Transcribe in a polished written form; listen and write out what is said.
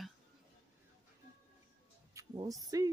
We'll see.